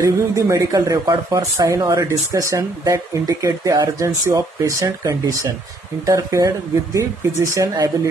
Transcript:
Review the medical record for sign or discussion that indicate the urgency of patient condition, interfered with the physician ability.